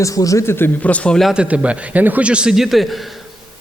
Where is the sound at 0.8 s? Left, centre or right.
Centre.